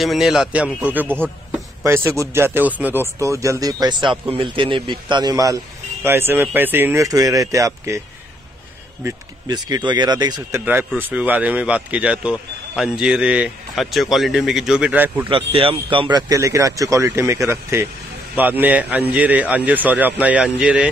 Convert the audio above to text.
में नहीं लाते हम, क्योंकि बहुत पैसे गुज जाते हैं उसमें दोस्तों, जल्दी पैसे आपको मिलते नहीं, बिकता नहीं माल, तो ऐसे में पैसे इन्वेस्ट हुए रहते आपके। बिस्किट वगैरह देख सकते हैं। ड्राई फ्रूट्स के बारे में बात की जाए तो अंजीर है, अच्छे क्वालिटी में जो भी ड्राई फ्रूट रखते हैं हम, कम रखते हैं लेकिन अच्छे क्वालिटी में के रखते हैं। बाद में अंजीर है, अंजीर सॉरी अपना ये अंजीर है।